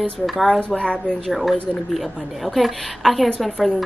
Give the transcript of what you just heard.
Regardless what happens, you're always going to be abundant, okay? I can't explain further.